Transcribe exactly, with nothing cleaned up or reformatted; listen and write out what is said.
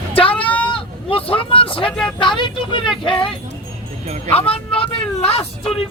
যারা মুসলমান সেজে দাড়ি টুপি রেখে আমার নবীর লাশ চুরি।